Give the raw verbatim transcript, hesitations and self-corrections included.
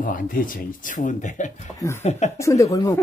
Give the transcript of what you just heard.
안 되죠. 이 추운데. 추운데 골목.